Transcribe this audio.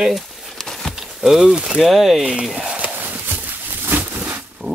Okay.